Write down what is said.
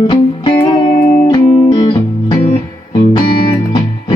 (no speech)